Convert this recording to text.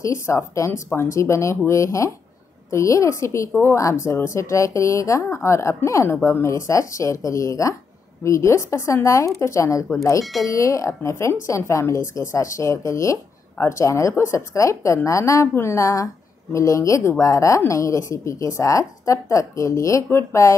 He soft and spongy बने हुए हैं। तो ये रेसिपी को आप ज़रूर से ट्राई करिएगा और अपने अनुभव मेरे साथ शेयर करिएगा। वीडियोस पसंद आए तो चैनल को लाइक करिए, अपने friends and families के साथ शेयर करिए और चैनल को सब्सक्राइब करना ना भूलना। मिलेंगे दोबारा नई रेसिपी के साथ, तब तक के लिए गुड बाय।